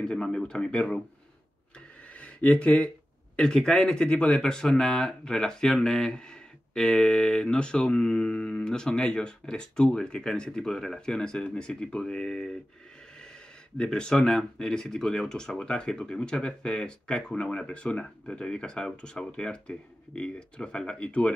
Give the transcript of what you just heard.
Más me gusta mi perro. Y es que el que cae en este tipo de personas, relaciones, no son ellos, eres tú el que cae en ese tipo de relaciones, en ese tipo de persona, en ese tipo de autosabotaje, porque muchas veces caes con una buena persona, pero te dedicas a autosabotearte y destrozas y tú eres.